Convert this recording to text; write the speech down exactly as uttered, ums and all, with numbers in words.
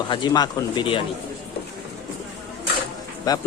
হাজি মাখন বিরিয়ানি।